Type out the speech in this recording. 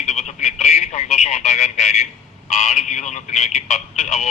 ദിവസത്തിന് ഇത്രയും സന്തോഷം ഉണ്ടാകാൻ കാര്യം ആടുജീവിതം എന്ന സിനിമയ്ക്ക് 10.